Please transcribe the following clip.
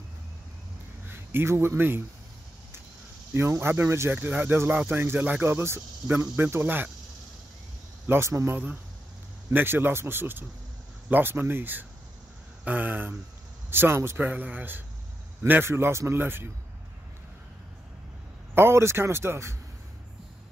Even with me, you know, I've been rejected. There's a lot of things that, like others, been through a lot. Lost my mother. Next year, lost my sister. Lost my niece. Son was paralyzed. Nephew, lost my nephew. All this kind of stuff.